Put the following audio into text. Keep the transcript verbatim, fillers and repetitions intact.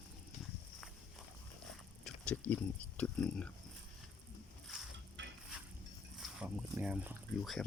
จุดเช็คอินอีกจุดหนึ่งครับ ความงดงามของวิวแคม